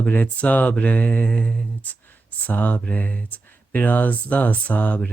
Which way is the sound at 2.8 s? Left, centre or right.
Left.